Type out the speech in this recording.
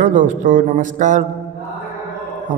दोस्तों नमस्कार।